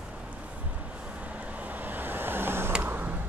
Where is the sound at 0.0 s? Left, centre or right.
Right.